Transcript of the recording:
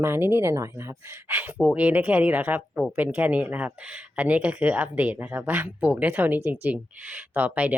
มานิดๆหน่อยๆนะครับ ปลูกเองได้แค่นี้แหละครับ ปลูกเป็นแค่นี้นะครับ อันนี้ก็คืออัปเดตนะครับ ว่าปลูกได้เท่านี้จริงๆ ต่อไปเดี๋ยว